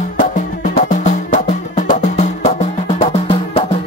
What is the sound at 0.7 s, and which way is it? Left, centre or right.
Music, left.